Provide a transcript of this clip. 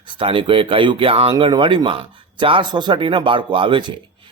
સ્થાનિકોએ કહ્યું કે આ આંગણવાડીમાં ચાર સોસાયટીના બાળકો આવે છે.